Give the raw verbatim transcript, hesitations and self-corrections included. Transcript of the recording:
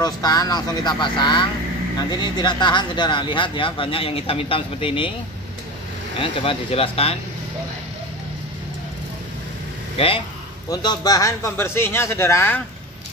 Teruskan, langsung kita pasang. Nanti ini tidak tahan saudara. Lihat ya, banyak yang hitam-hitam seperti ini. Ya, coba dijelaskan. Oke, untuk bahan pembersihnya saudara.